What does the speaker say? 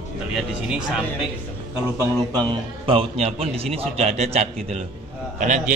Terlihat di sini sampai ke lubang-lubang bautnya pun di sini sudah ada cat gitu loh. Karena dia